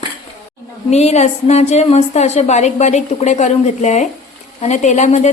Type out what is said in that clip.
मी लसणाचे मस्त असे बारीक बारीक तुकडे करून घेतले आहे आणि तेलामध्ये.